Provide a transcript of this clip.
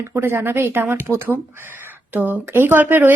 করে জানাবে, এটা আমার প্রথম। তো এই গল্পে রয়েছে।